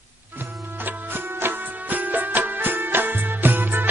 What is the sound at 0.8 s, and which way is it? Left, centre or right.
Music, right.